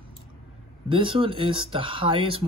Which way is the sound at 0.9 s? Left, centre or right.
Centre.